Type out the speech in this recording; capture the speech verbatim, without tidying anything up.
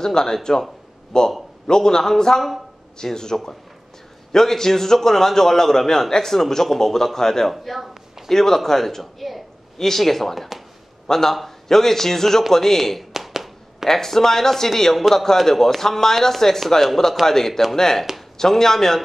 증가 안 했죠? 뭐? 로그는 항상 진수 조건. 여기 진수 조건을 만족하려 그러면 x는 무조건 뭐보다 커야 돼요? 영. 일보다 커야 되죠. 일. 이 식에서 말이야. 맞나? 여기 진수 조건이 엑스 마이너스 일이 영보다 커야 되고 삼 마이너스 x가 영보다 커야 되기 때문에 정리하면.